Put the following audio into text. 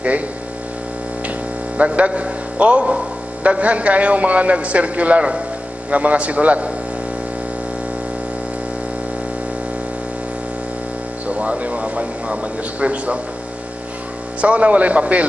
Okay? O daghan kayo mga nag-circular nga mga sinulat. So mga ano yung mga manuscripts, no? Sa una walay papel.